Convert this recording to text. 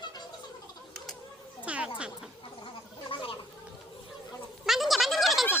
छान छान छान. बांधून घ्या, बांधून घ्या ना त्यांचं.